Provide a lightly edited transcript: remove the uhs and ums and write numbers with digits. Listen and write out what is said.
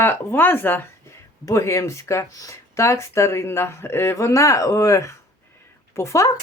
Ваза богемська, так, старинна. Вона по факту.